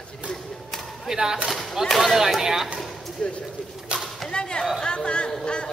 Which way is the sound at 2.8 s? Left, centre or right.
Centre.